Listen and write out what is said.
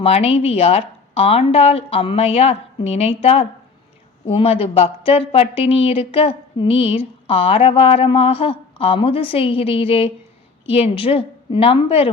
மனைவியார் ஆண்டாள் அம்மையார் நினைத்தார். உமது பக்தர் பட்டினியிருக்க நீர் ஆரவாரமாக அமுது செய்கிறீரே என்று.